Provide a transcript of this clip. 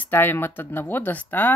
Ставим от 1 до 100.